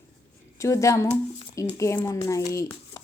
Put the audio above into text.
చూద్దాము ఇంకేమున్నాయి.